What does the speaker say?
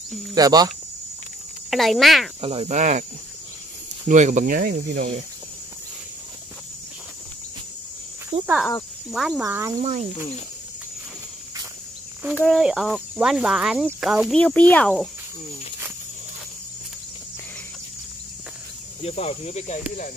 แซ่บบ่ อร่อยมาก อร่อยมาก หน่วยก็บักใหญ่เลยพี่น้องเอ้ย มันก็ออกหวานๆ ไหม มันก็เลยออกหวานๆ ก็ออกเปรี้ยวๆ อย่าฟ้าวถือไปไกลที่ไหน